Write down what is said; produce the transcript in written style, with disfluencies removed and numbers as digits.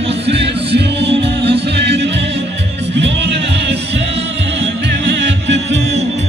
Sreću zajedno, zgodna sama, nema te tu.